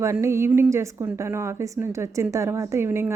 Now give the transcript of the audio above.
ఇవన్నీ ఈవినింగ్ చేసుకుంటాను. ఆఫీస్ నుంచి వచ్చిన తర్వాత ఈవినింగ్.